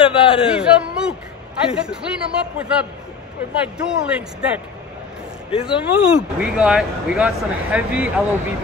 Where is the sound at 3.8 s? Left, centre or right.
Centre.